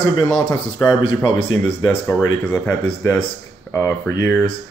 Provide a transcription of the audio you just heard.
Who've been longtime subscribers, you've probably seen this desk already because I've had this desk for years.